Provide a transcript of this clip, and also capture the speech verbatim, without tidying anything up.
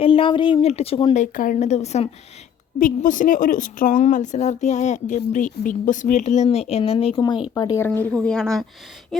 എല്ലാവരെയും ഞെട്ടിച്ചുകൊണ്ട് കഴിഞ്ഞ ദിവസം ബിഗ് ബോസിലെ ഒരു സ്ട്രോങ് മത്സരാർത്ഥിയായ ഗബ്രി ബിഗ് ബോസ് വീട്ടിൽ നിന്ന് എന്നേക്കുമായി പടിയിറങ്ങിയിരിക്കുകയാണ്.